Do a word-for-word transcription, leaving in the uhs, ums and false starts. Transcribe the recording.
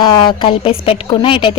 కలిపేసి పెట్టుకున్నా. ఇటైతే.